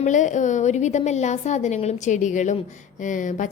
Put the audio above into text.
നമ്മൾ ഒരുവിധം എല്ലാ സാധനങ്ങളും ചെടികളും.